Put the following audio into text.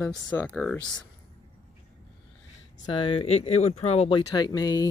Of suckers. So it would probably take me